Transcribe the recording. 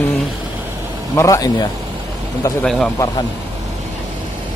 Merak ini ya. Bentar saya tanya sama Farhan.